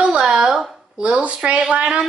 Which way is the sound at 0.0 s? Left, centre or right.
Centre.